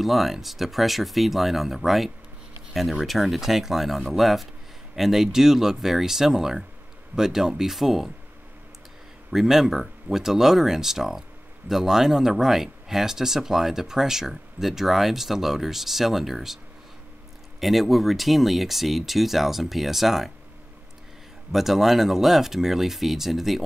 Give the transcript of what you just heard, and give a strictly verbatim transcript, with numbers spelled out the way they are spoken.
Lines, the pressure feed line on the right and the return to tank line on the left, and they do look very similar, but don't be fooled. Remember, with the loader installed, the line on the right has to supply the pressure that drives the loader's cylinders, and it will routinely exceed two thousand P S I. But the line on the left merely feeds into the